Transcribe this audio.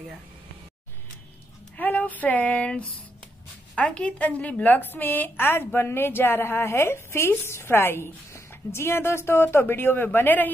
Hello friends, Ankit Anjali blogs में आज बनने जा रहा है फिश फ्राई। जी हाँ दोस्तों, तो वीडियो में बने रहिए।